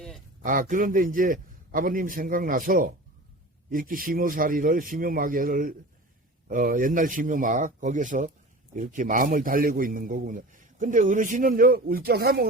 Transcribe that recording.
아, 그런데 이제 아버님 생각나서 이렇게 시묘살이를, 시묘마개를, 옛날 시묘막, 거기서 이렇게 마음을 달래고 있는 거군요. 근데 어르신은요, 울적하면.